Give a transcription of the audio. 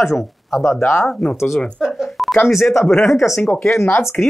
João? Abadá? Não, tô zoando. Camiseta branca, sem qualquer nada escrito.